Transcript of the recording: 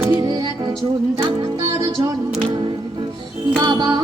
ধীরে একজন ডাক্তার জন্মায়। বাবা।